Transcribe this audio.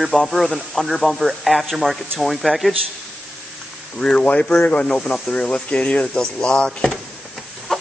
Rear bumper with an underbumper aftermarket towing package. Rear wiper, go ahead and open up the rear lift gate here that does lock.